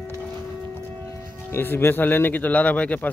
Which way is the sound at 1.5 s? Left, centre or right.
Left.